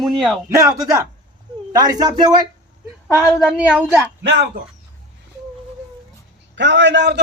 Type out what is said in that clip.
હું નહીં આવું. ના આવતો, જા. તારી હિસાબ છે હોય. હારું, તાર નહીં આવું, જા. ના આવતો, ખાવાય ના આવતો.